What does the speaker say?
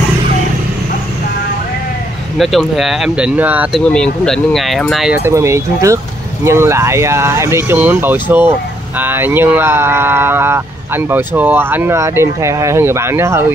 Nói chung thì em định team miền cũng định ngày hôm nay team miền xuống trước, nhưng lại em đi chung với Bồi Xô, nhưng anh Bồi Xô anh đem theo hai người bạn nó hơi.